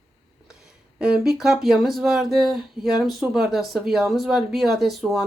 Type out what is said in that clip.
Bir kap yağımız vardı. Yarım su bardağı sıvı yağımız var. Bir adet soğan.